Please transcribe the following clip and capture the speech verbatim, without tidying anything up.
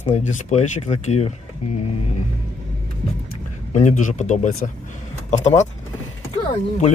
Дисплейчик такий. м, Мені дуже подобається. Автомат? Конечно.